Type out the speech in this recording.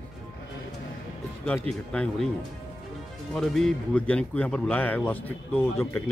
इस प्रकार की घटनाएं हो रही हैं और अभी भूवैज्ञानिक को यहाँ पर बुलाया है। वास्तविक तो जब टेक्निकल।